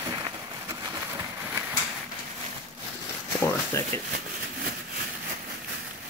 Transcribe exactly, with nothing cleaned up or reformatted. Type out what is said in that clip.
Hold on a second.